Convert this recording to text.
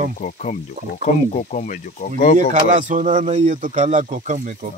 कोकम जो कोकम कोकम है जो कोकम। ये काला सोना नहीं, ये तो काला कोकम है।